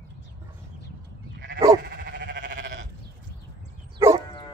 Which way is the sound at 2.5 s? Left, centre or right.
Right.